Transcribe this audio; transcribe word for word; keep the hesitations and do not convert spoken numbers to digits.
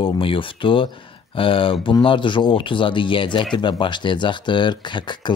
Olmayıbdır. Bunlar da otuz adı yeyəcəkdir və başlayacaqdır.